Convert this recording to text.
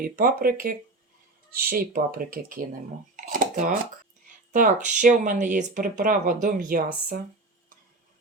І паприки, ще й паприки кинемо. Так. Так, ще в мене є приправа до м'яса.